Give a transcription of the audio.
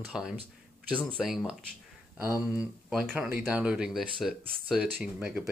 Times, which isn't saying much. I'm currently downloading this at 13 megabits.